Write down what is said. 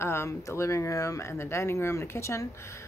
The living room and the dining room and the kitchen.